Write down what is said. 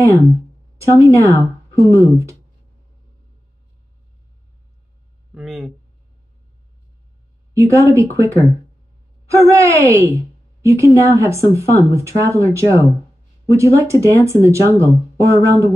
Am. Tell me now, who moved? Me. You gotta be quicker. Hooray! You can now have some fun with Traveler Joe. Would you like to dance in the jungle or around the